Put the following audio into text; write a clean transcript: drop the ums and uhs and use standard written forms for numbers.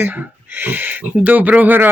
Доброго.